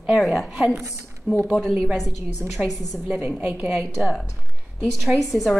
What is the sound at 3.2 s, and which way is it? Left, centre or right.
Speech, right.